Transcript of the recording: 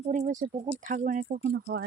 পরিবেশে পুকুর থাকবে না, কখনো হয়?